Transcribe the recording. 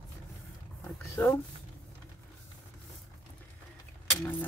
Like so. And I'm